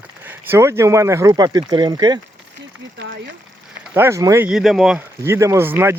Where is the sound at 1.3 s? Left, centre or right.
Right.